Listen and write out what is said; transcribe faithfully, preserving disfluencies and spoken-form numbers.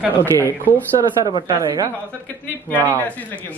Okay, खूबसूरत सा दुपट्टा रहेगा। सर कितनी प्यारी लेसेस लगी होंगी।